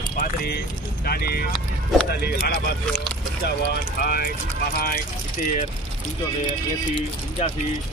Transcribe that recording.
35, 40, 45, 1250, 55, 60, 65, 70, 80, 85.